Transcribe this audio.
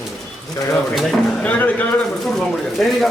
ಕೆಳಗಡೆ ಕೆಳಗಡೆ.